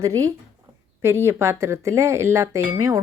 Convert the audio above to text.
மாதிரி பெரிய பாத்திரத்தில் எல்லாத்தையுமே.